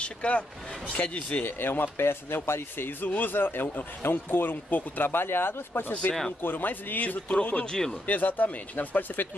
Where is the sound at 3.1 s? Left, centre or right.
Left.